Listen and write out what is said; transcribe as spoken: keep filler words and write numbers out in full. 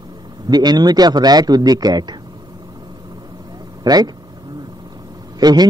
The enmity of rat with the cat. Right? A hint.